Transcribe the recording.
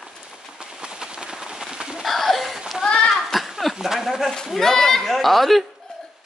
आरे।